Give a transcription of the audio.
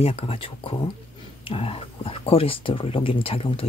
영양가가 좋고 콜레스테롤을 녹이는 작용도.